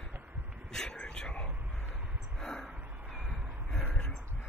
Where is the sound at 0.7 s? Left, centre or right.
Centre.